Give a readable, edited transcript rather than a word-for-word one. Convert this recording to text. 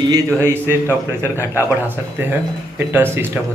ये जो है इसे टेम्परेचर घटा बढ़ा सकते हैं, ये टच सिस्टम।